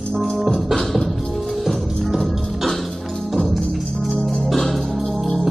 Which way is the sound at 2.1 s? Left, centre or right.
Centre.